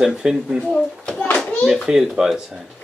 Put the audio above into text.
Empfinden, mir fehlt Weisheit.